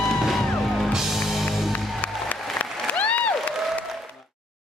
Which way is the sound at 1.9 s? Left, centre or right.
Left.